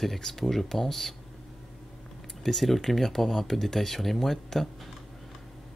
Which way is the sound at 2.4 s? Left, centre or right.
Centre.